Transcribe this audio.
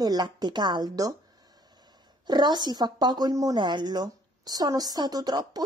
E latte caldo? Rosy fa poco il monello. Sono stato troppo